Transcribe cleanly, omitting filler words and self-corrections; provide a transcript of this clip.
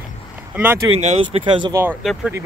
I'm not doing those because of they're pretty